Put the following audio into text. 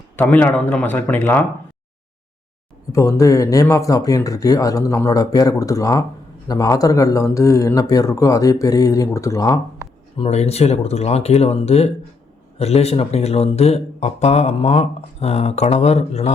தமிழ்நாடை வந்து நம்ம செலக்ட் பண்ணிக்கலாம். இப்போ வந்து name of the applicant இருக்குது. அதில் வந்து நம்மளோட பேரை கொடுத்துக்கலாம். நம்ம ஆதார் கார்டில் வந்து என்ன பேர் இருக்கோ அதே பேரே இதுலேயும் கொடுத்துக்கலாம். நம்மளோட இனிஷியலை கொடுத்துக்கலாம். கீழே வந்து ரிலேஷன் அப்படிங்கிறதுல வந்து அப்பா, அம்மா, கணவர் இல்லைனா.